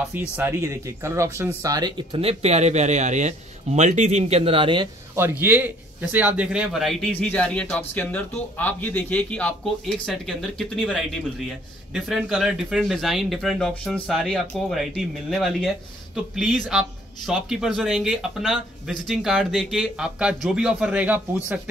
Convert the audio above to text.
काफी सारी, ये देखिए कलर ऑप्शन सारे इतने प्यारे प्यारे आ रहे हैं, मल्टी थीम के अंदर आ रहे हैं। और ये जैसे आप देख रहे हैं वैरायटीज ही जा रही हैं टॉप्स के अंदर, तो आप ये देखिए कि आपको एक सेट के अंदर कितनी वैरायटी मिल रही है। Different colour, different design, different option, सारी आपको वैरायटी मिलने वाली है। तो प्लीज आप शॉपकीपर जो रहेंगे अपना विजिटिंग कार्ड देके आपका जो भी ऑफर रहेगा पूछ सकते।